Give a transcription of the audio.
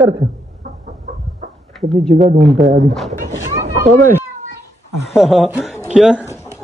करते अपनी जगह ढूंढता है अभी। अबे क्या?